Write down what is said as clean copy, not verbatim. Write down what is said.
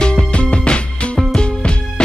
(no speech)